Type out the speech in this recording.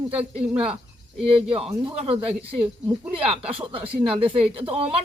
ইমরা এই যে অন্ধকারত আসি, মুকলি আকাশত আসি না দেছে, এটা তো।